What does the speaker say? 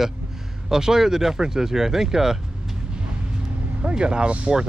I'll show you what the difference is here. I think I gotta have a fourth.